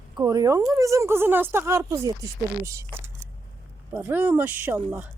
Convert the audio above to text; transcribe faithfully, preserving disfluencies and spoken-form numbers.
Görüyor musun, bizim kızın hasta karpuz yetiştirmiş. Barı maşallah.